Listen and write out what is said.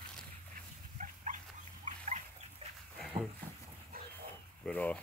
But